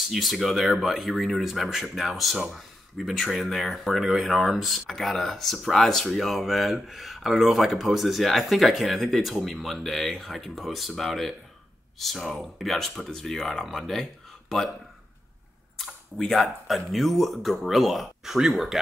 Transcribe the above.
Used to go there, but he renewed his membership now, so we've been training there. We're gonna go hit arms. I got a surprise for y'all, man. I don't know if I can post this yet. I think I can. I think they told me Monday I can post about it. So maybe I'll just put this video out on Monday. But we got a new Gorilla pre-workout.